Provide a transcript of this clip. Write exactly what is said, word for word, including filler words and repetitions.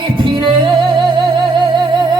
피네.